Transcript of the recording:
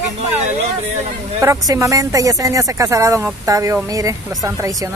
Próximamente Yesenia se casará don Octavio. Mire, lo están traicionando.